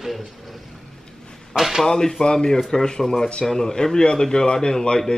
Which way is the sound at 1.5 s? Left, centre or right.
Centre.